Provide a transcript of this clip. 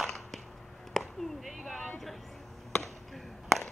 There you go.